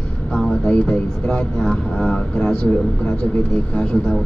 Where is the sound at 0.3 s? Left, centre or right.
Centre.